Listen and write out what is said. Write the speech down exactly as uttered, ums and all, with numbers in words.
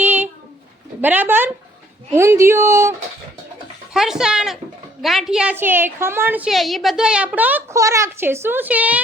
બરાબર, ઊંધિયું, ફરસાણ, ગાંઠિયા છે, ખમણ છે, એ બધોય આપણો ખોરાક છે. શું છે?